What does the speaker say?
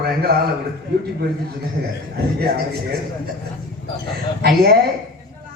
எங்க ஆளை விடு. யூடியூப் எடுத்துட்டு இருக்காங்க. ஐயே.